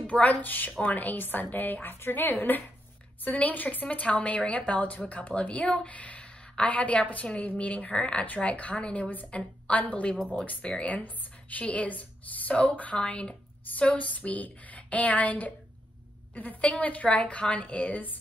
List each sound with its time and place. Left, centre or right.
0.0 s speech: left
0.4 s a woman's voice: left
5.9 s a sound: left
6.6 s a woman's voice: left
7.9 s speech: left
8.4 s a woman's voice: left
16.7 s a woman's voice: left
17.1 s a woman's voice: left